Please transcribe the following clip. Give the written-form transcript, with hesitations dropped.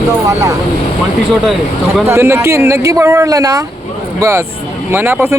वाला. Multi shot आहे. तर नक्की नक्की परवडलं ना? बस मनापासून.